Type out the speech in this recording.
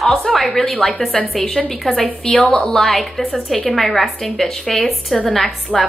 Also, I really like the sensation because I feel like this has taken my resting bitch face to the next level.